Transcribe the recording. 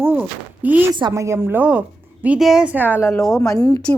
ఈ సమయంలో విదేశాలలో మంచి.